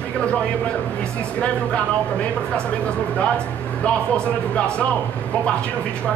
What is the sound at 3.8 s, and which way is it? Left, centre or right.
Speech, centre.